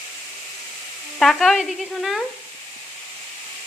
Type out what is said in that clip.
তাকাও এদিকে শোনা।